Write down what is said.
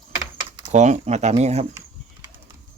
โค้งมาตามนี้นะครับ